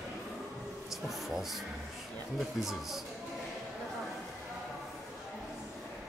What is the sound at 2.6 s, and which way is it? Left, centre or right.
Speech, centre.